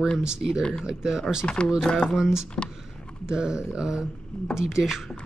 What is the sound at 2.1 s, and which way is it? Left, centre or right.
Speech, centre.